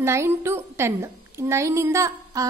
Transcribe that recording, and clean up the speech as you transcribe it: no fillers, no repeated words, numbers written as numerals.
9 to 10, 9 ಇಂದ.